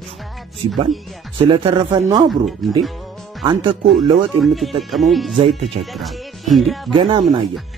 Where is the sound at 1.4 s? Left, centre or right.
Centre.